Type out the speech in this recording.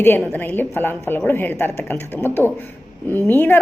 ಇದೆ ಅನ್ನೋದನ್ನು ಇಲ್ಲಿ ಫಲಾನುಫಲಗಳು ಹೇಳ್ತಾ ಇರ್ತಕ್ಕಂಥದ್ದು. ಮತ್ತು ಮೀನ.